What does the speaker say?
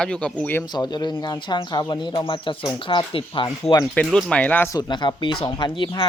อยู่กับ UM สเจริญงานช่างครับ วันนี้เรามาจัดส่งค่าติดผานพวนเป็นรุ่นใหม่ล่าสุดนะครับ ปี 2025